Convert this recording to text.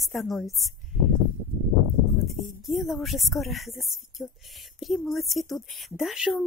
Становится. Вот вейгела уже скоро зацветет, примулы цветут. Даже у